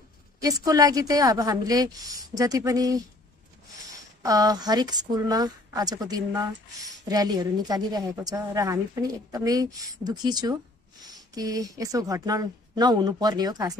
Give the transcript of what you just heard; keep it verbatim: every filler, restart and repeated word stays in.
यसको लागि चाहिँ अब हामीले जति पनि हरेक स्कुलमा आजको दिनमा र्यालीहरू निकालिरहेको छ र हामी पनि एकदमै दुखी छु कि यसो घटना नहुनु पर्ने हो खास।